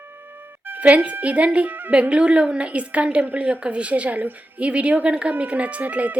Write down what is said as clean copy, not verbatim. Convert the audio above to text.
Friends, ఇదండి బెంగళూరులో ఉన్న ఇస్కాన్ టెంపుల్ యొక్క విశేషాలు. ఈ వీడియో కనుక మీకు నచ్చినట్లయితే.